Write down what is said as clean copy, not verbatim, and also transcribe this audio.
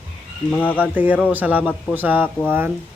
Mga kaantingero, salamat po sa kuan.